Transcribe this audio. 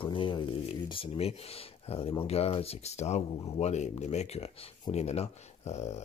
Japonais, les dessins animés, les mangas, etc., où on voit les mecs ou les nanas.